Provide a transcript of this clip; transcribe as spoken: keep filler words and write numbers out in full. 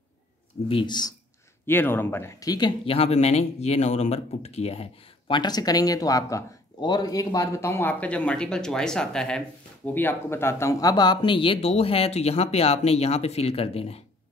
बीस, ये नौ नंबर है, ठीक है। यहाँ पे मैंने ये नौ नंबर पुट किया है। पॉइंटर से करेंगे तो आपका, और एक बात बताऊं, आपका जब मल्टीपल चॉइस आता है वो भी आपको बताता हूं। अब आपने ये दो है तो यहाँ पे आपने यहाँ पे फिल कर देना है।